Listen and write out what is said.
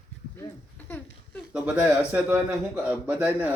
તો બધા હશે તો એને શું બધાને.